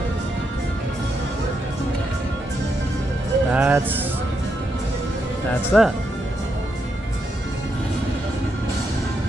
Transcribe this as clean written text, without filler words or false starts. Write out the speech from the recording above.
That's that.